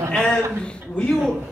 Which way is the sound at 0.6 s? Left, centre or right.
Centre.